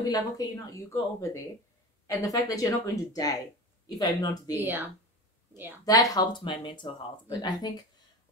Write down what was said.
Be like, okay, you know, you go over there. And the fact that you're not going to die if I'm not there. Yeah. That helped my mental health. But I think